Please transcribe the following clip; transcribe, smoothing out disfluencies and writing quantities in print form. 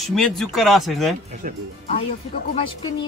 Sementes e o caraças, né? Esta é boa. Ai, ele fica com o mais pequenino.